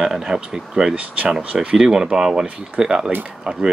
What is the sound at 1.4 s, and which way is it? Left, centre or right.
Speech, right.